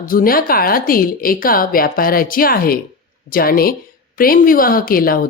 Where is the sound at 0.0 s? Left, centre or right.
Left.